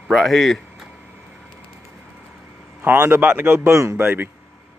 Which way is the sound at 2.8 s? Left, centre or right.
Right.